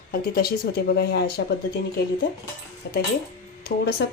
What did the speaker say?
अगदी तशीच होते बघा ह्या अशा पद्धतीने केली तर. आता हे थोडंसं.